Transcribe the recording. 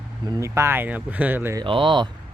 มันมีป้ายนะครับ เลยอ๋อ